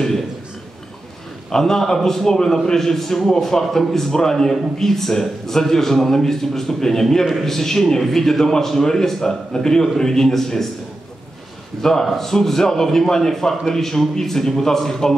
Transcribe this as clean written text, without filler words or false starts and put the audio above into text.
Селе. Она обусловлена прежде всего фактом избрания убийцы, задержанного на месте преступления, меры пресечения в виде домашнего ареста на период проведения следствия. Да, суд взял во внимание факт наличия убийцы депутатских полномочий.